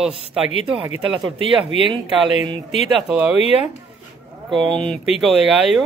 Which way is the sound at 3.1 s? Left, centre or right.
Centre.